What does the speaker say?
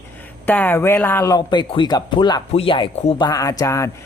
แต่เวลาเราไปคุยกับผู้หลักผู้ใหญ่ครูบาอาจารย์